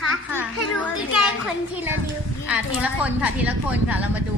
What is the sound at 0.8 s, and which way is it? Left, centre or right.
A woman's voice, centre.